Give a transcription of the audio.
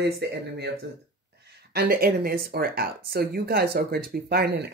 Is the enemy of the, and the enemies are out. So you guys are going to be finding